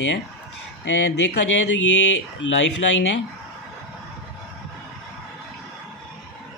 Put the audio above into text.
हैं। देखा जाए तो ये लाइफ लाइन है।